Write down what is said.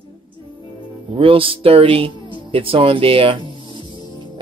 Real sturdy. It's on there.